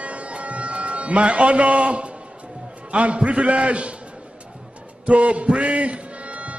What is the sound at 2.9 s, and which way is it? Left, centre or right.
A man's voice, right.